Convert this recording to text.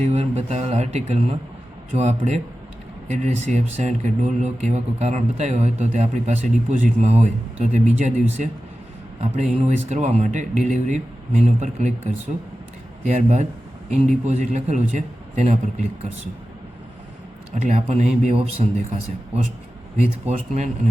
બતાવેલા આર્ટિકલમાં જો આપણે એડ્રેસી એબસેન્ટ કે ડોર લોક એવા કોઈ કારણ બતાવ્યો હોય તો તે આપણી પાસે ડિપોઝિટમાં હોય તો તે બીજા દિવસે આપણે ઇન્વોઇસ કરવા માટે ડિલિવરી મેનુ પર ક્લિક કરશું. ત્યારબાદ ઇન ડિપોઝિટ લખેલું છે તેના પર ક્લિક કરશું, એટલે આપણને અહીં બે ઓપ્શન દેખાશે, post with postman અને.